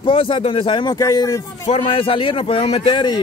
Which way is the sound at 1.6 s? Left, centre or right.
Left.